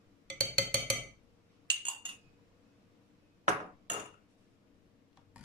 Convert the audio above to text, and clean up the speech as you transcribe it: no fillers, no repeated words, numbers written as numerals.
(no speech)